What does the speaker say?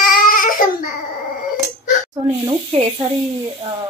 So నేను కేసరి.